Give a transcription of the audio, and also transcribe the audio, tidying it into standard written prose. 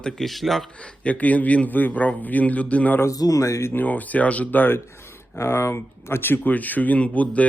Такий шлях, який він вибрав, він людина розумна, і від нього всі ожидають, очікують, що він буде.